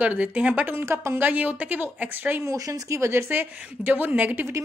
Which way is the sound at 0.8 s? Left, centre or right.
Right.